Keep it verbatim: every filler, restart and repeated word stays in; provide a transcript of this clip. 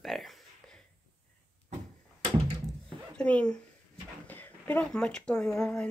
Better. I mean, we don't have much going on.